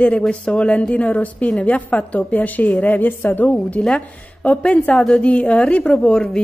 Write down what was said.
Vedere questo volantino Eurospin vi ha fatto piacere, vi è stato utile, ho pensato di riproporvi